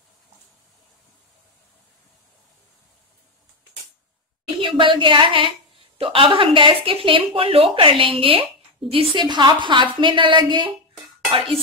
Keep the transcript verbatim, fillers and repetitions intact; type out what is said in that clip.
ही उबल गया है। तो अब हम गैस के फ्लेम को लो कर लेंगे, जिससे भाप हाथ में न लगे। और इस।